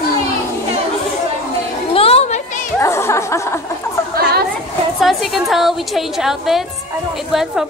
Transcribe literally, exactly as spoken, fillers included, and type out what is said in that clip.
No, my face! So as you can tell, we changed outfits. It went from